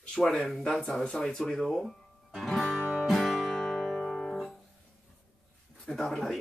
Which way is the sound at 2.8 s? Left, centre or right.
Left.